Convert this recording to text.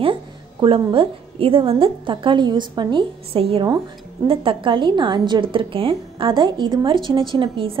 குழம்பு. இதை வந்து தக்காளி யூஸ் பண்ணி செய்கிறோம். இந்த தக்காளி நான் 5 எடுத்திருக்கேன். அதை இது மாதிரி சின்ன சின்ன பீஸாக.